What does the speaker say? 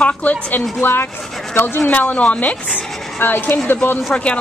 Chocolate and black Belgian Malinois mix. He came to the Baldwin Park.